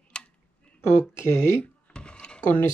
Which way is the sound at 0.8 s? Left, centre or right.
Left.